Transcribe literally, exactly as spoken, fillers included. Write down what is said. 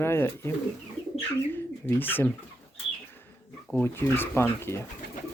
І вісім когутів іспанки є.